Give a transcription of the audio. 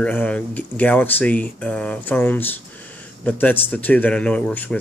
Galaxy phones, but that's the two that I know it works with.